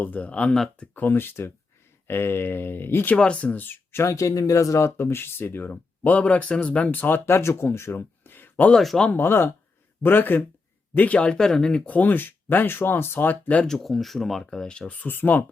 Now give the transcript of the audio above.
Oldu. Anlattık, konuştuk. İyi ki varsınız. Şu an kendimi biraz rahatlamış hissediyorum. Bana bıraksanız ben saatlerce konuşurum. Vallahi şu an bana bırakın. De ki Alperen hani konuş. Ben şu an saatlerce konuşurum arkadaşlar. Susmam.